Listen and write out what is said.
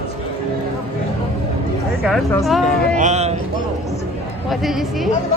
Hey guys, how's it going? Hi. What did you see?